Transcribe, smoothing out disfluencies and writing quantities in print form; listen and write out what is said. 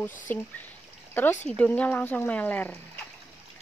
Pusing. Terus hidungnya langsung meler.